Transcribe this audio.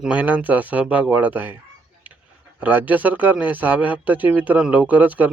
महिलांचा सहभाग वाढत आहे. राज्य सरकारने सहाव्या हप्त्याचे वितरण लवकरच.